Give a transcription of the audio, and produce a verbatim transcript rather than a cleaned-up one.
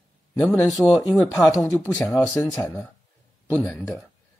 能不能说因为怕痛就不想要生产呢？不能的。